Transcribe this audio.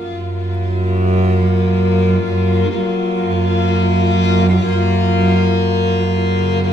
(no speech)